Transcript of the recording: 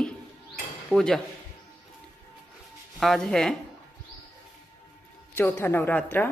पूजा। आज है चौथा नवरात्रा।